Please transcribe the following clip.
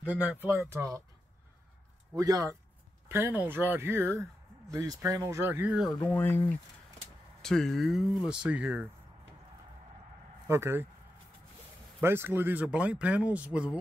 than that Flattop. We got panels right here. These panels right here are going to, let's see here. Okay. Basically, these are blank panels with